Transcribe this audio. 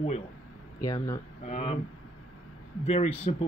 Oil. Yeah, I'm not. Very simple.